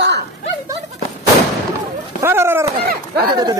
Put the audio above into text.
Ra, ra, ra, ra, ra.